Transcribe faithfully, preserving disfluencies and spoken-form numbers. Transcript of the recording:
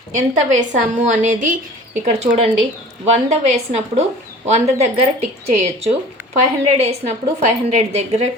ఎంత వేసాము అనేది ఇక్కడ చూడండి. వంద వేసినప్పుడు వంద దగ్గర టిక్ చేయొచ్చు, ఫైవ్ హండ్రెడ్ వేసినప్పుడు ఫైవ్ హండ్రెడ్ దగ్గర.